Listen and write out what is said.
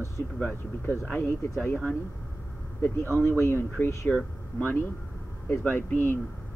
Supervisor, because I hate to tell you, honey, that the only way you increase your money is by being